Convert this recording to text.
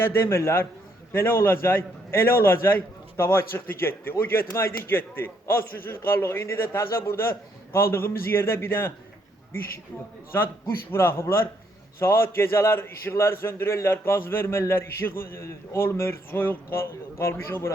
Demirlər, belə olacaq, elə olacaq. Davay çıxdı getdi. O getməkdi, getdi. Az susuz qaldıq. İndi də təzə burada qaldığımız yerdə bir dənə bir zat quş buraxıblar. Saat gecələr işıqları söndürürlər, qaz vermirlər, işıq olmur, soyuq qalmışıq bura.